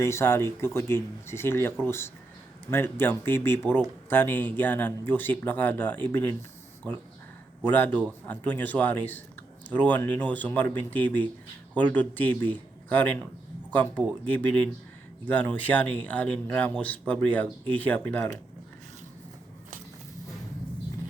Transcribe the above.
Sali, Kukojin, Cecilia Cruz, Mel Jam, PB Purok, Tani Gianan, Joseph Lacada, Evelyn Colado, Antonio Suarez, Ruan Linoso, Marvin TV, Holdod TV, Karen Ocampo, Gibilin Igano, Shani Alin Ramos Pabriag, Asia Pilar.